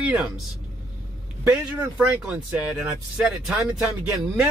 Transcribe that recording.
Freedoms. Benjamin Franklin said, and I've said it time and time again,